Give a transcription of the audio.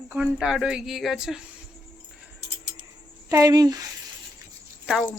ঘন্টা আরও এগিয়ে গেছে টাইমিং, তাও।